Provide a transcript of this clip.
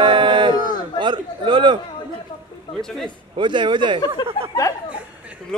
और लो लो, हो जाए हो जाए।